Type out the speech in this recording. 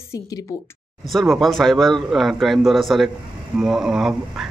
Singh की report. Sir, Bhopal cyber crime द्वारा sir एक